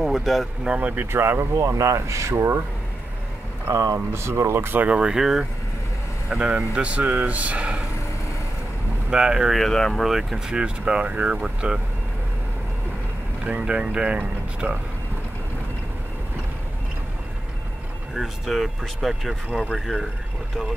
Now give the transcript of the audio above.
Would that normally be drivable? I'm not sure. This is what it looks like over here. And then this is that area that I'm really confused about here with the ding, ding, ding and stuff. Here's the perspective from over here, what that looks